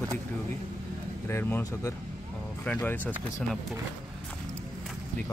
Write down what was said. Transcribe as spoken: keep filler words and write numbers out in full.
दिख रही होगी रेयर मोनोसकर और फ्रंट वाली सस्पेंशन आपको दिखा।